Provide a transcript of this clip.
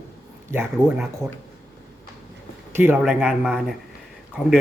อยากรู้อนาคต ที่เรารายงานมาเนี่ยของเดือน